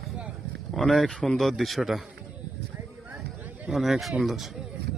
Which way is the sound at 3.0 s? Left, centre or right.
Right.